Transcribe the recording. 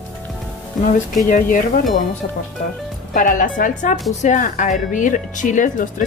Una vez que ya hierva, lo vamos a apartar. Para la salsa puse a hervir chiles, los tres.